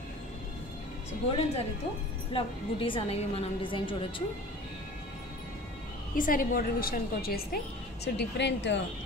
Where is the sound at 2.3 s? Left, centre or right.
Left.